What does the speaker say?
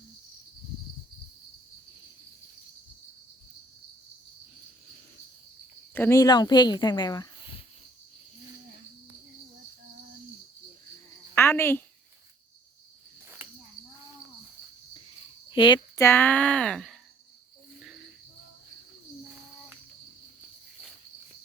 ก็นี่ร้องเพลงอยู่ทางใดวะ เอานี่ เฮ็ดจ้า